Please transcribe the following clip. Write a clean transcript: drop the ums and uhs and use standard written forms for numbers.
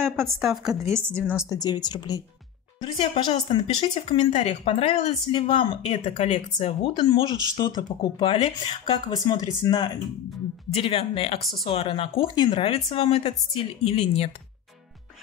Подставка 299 рублей. Друзья, пожалуйста, напишите в комментариях, понравилась ли вам эта коллекция Wooden, может, что-то покупали, как вы смотрите на деревянные аксессуары на кухне, нравится вам этот стиль или нет.